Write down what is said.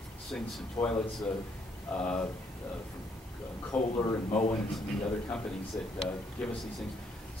Sinks and toilets from Kohler and Moen and some of the other companies that give us these things.